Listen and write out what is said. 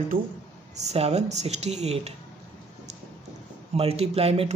To 768 multiply में।